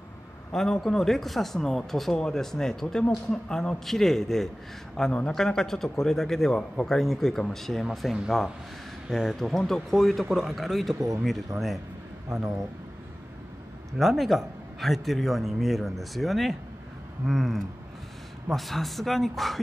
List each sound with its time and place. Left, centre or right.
0.5 s a man's voice: centre
13.9 s a man's voice: centre